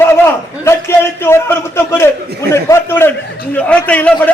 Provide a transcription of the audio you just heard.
வா, கட்டி அழைத்து ஒரு முத்தம் கொடு. உன்னை பார்த்தவுடன் உங்கள் ஆசை இல்லாமல்.